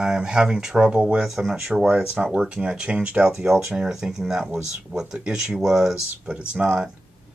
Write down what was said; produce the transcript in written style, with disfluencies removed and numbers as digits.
I am having trouble with. I'm not sure why it's not working. I changed out the alternator thinking that was what the issue was, but it's not.